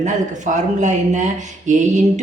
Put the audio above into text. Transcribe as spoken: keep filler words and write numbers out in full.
அதுக்கு ஃபார்முலா என்ன? A into.